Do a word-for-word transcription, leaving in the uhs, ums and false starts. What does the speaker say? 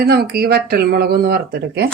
നമുക്ക് ഈ വറ്റൽമുളകൊന്ന് വറുത്തെടുക്കേ.